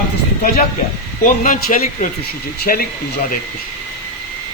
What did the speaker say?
Tutacak ya. Ondan çelik rötuşu, çelik icat etmiş.